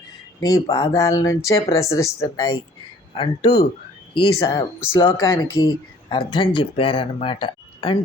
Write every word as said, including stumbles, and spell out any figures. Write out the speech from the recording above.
నీ పాదాల నుంచే ప్రసరిస్తున్నాయి అంటూ ఈ శ్లోకానికి అర్థం చెప్పారనమాట.